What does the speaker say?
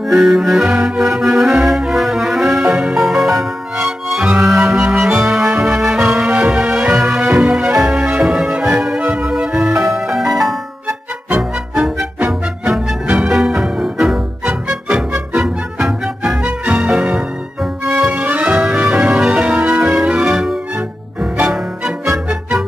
(no speech)